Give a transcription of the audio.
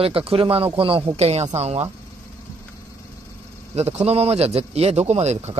れか車のこの保険屋さんは？だってこのままじゃ家どこまでかか